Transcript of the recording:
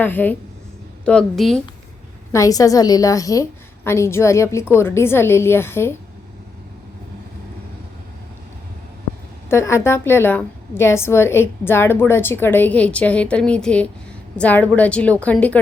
आहे तो अगदी नाहीसा झालेला आहे आणि ज्वारी आपली कोरडी झालेली आहे. तर आता आपल्याला गॅसवर एक जाड बुडाची कढई घ्यायची आहे. तर मी इथे जाड बुडाची लोखंडी.